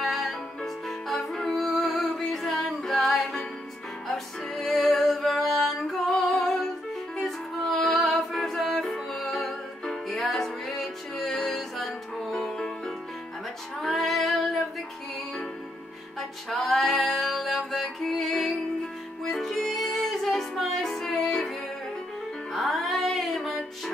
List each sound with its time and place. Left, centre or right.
0.0 s music: centre
13.7 s female singing: centre
16.2 s music: centre
22.5 s music: centre